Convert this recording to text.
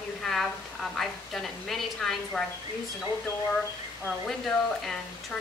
You have. I've done it many times where I've used an old door or a window and turned